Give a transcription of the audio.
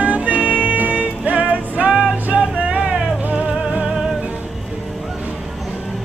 Meninas à janela.